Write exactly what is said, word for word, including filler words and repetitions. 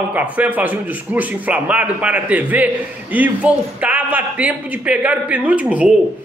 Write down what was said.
um café, fazia um discurso inflamado para a T V e voltava a tempo de pegar o penúltimo voo.